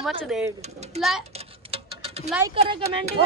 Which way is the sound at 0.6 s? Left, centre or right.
Right.